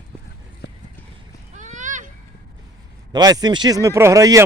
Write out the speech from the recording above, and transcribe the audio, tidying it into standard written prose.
Давай 7-6 ми програємо.